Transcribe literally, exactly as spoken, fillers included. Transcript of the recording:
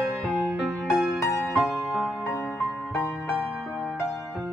(no speech)